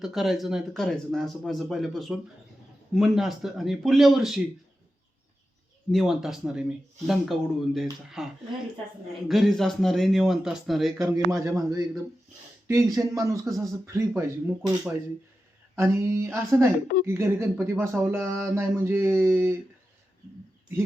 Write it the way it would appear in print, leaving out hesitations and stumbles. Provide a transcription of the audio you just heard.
तर करायचं, नाही तर करायचं नाही, असं माझं पहिल्यापासून म्हणणं असतं. आणि पुढल्या वर्षी निवांत असणार आहे मी, दणका उडवून द्यायचा हा. घरीच असणार आहे. घरीच असणार आहे, निवांत असणार आहे. कारण की माझ्या मागं एकदम टेन्शन, माणूस कसं असं फ्री पाहिजे, मोकळं पाहिजे. आणि असं नाही की घरी गणपती बसावला नाही म्हणजे. ही.